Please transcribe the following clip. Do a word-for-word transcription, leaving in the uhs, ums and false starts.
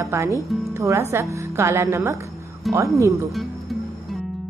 पानी, थोड़ा सा काला नमक और नींबू।